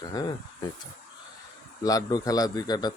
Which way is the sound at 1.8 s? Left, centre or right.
Centre.